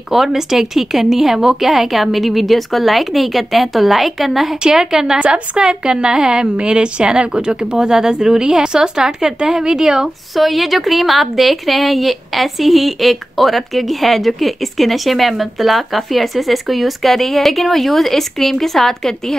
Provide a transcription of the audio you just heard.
एक और मिस्टेक ठीक करनी है, वो क्या है कि आप मेरी वीडियोस को लाइक नहीं करते हैं तो लाइक करना है, शेयर करना है, सब्सक्राइब करना है मेरे चैनल को, जो कि बहुत ज़्यादा ज़रूरी है। सो स्टार्ट करते हैं वीडियो। सो ये जो क्रीम आप देख रहे हैं ये ऐसी ही एक औरत की है जो कि इसके नशे में मुब्तला काफ़ी अरसे से इसको यूज़ कर रही है, लेकिन वो यूज़ इस क्रीम के साथ करती है।